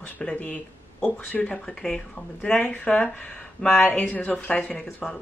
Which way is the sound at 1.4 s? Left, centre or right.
Centre.